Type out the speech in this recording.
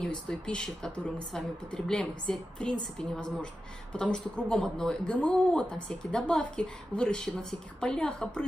Из той пищи, которую мы с вами потребляем, их взять в принципе невозможно, потому что кругом одно ГМО, там всякие добавки, выращены на всяких полях,